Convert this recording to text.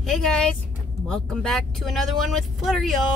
Hey guys, welcome back to another one with Flutterio.